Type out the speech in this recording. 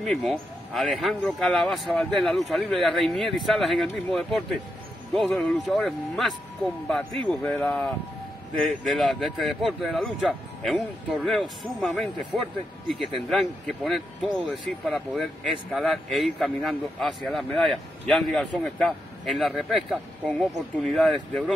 Mismo Alejandro Calabaza Valdés en la lucha libre y a Reinieri Salas en el mismo deporte, dos de los luchadores más combativos de este deporte de la lucha, en un torneo sumamente fuerte y que tendrán que poner todo de sí para poder escalar e ir caminando hacia las medallas. Yandy Garzón está en la repesca con oportunidades de bronce.